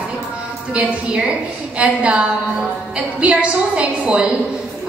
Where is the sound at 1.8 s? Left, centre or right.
Centre.